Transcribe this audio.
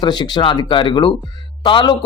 ಶಿಕ್ಷಣಾಧಿಕಾರಿಗಳು, taluk.